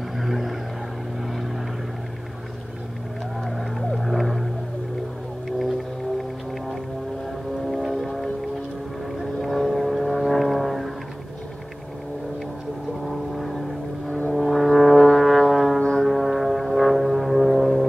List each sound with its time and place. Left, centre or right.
0.2 s vehicle: centre
3.4 s vehicle: centre
5.6 s music: centre
7.6 s vehicle: centre
13.0 s vehicle: centre
14.3 s brass instrument: centre
15.0 s music: centre
15.8 s music: centre
16.1 s music: centre